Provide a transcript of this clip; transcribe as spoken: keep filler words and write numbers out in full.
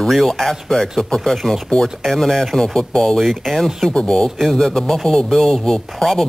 Real aspects of professional sports and the National Football League and Super Bowls is that the Buffalo Bills will probably